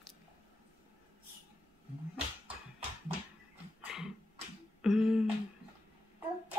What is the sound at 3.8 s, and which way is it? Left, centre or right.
Dog, centre.